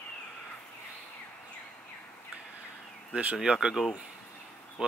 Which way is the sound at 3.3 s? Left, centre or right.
Centre.